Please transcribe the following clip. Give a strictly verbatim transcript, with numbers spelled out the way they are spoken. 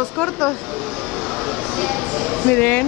Cortos. Miren.